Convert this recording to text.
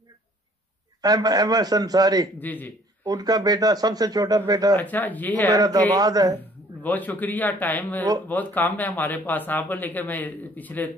MS Ansari. जी जी। उनका बेटा, सबसे छोटा बेटा। अच्छा, ये है मेरा दामाद है। बहुत शुक्रिया, टाइम बहुत कम है हमारे पास आप, लेकिन मैं पिछले।